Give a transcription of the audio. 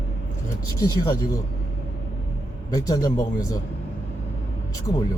그래서 치킨 시켜가지고 맥주 한 잔 먹으면서 축구 보려고.